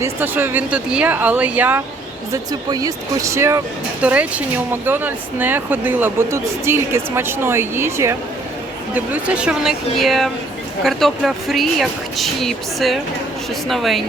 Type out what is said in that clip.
Звісно, що він тут є, але я за цю поїздку ще в Туреччині у Макдональдс не ходила, бо тут стільки смачної їжі. Дивлюся, що в них є картопля фрі, як чіпси, щось новеньке.